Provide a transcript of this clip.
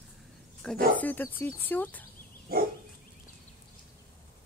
Когда все это цветет,